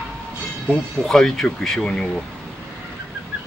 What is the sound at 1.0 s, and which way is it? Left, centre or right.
Speech, centre.